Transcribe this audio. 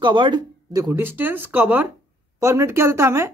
Covered, देखो distance cover पर minute क्या देता है हमें?